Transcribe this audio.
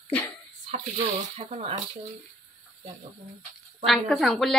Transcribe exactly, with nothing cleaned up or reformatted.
Satigo haiphano ang khe Ang kwchang.